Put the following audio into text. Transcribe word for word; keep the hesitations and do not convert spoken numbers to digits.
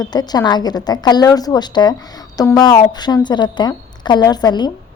ಚೆನ್ನಾಗಿರುತ್ತೆ. ಕಲರ್ಸು ಅಷ್ಟೇ, ತುಂಬ ಆಪ್ಷನ್ಸ್ ಇರುತ್ತೆ ಕಲರ್ಸಲ್ಲಿ.